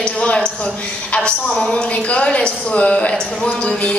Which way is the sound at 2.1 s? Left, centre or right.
Left.